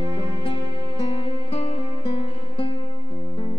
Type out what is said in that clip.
(no speech)